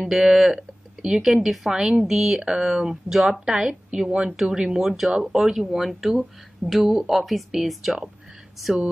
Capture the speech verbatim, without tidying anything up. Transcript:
uh, you can define the um, job type. You want to remote job or you want to do office based job. So.